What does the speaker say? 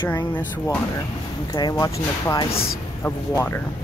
During this water, okay, watching the price of water.